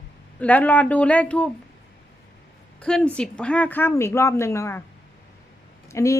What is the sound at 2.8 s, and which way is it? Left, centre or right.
Speech, centre.